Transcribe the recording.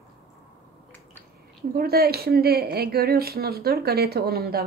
Burada şimdi görüyorsunuzdur, galeta unum da